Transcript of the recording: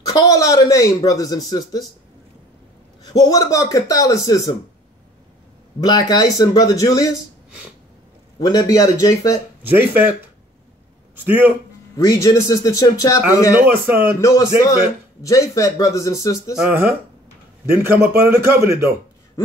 Call out a name, brothers and sisters. Well, what about Catholicism? Black Ice and Brother Julius? Wouldn't that be out of Japheth? Japheth. Still. Read Genesis the 10th chapter. Out of Noah's son. Noah's son, Japheth, brothers and sisters. Uh-huh. Didn't come up under the covenant, though.